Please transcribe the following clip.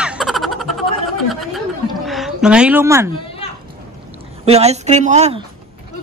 Nangahilo man. Uy, ang ice cream ah.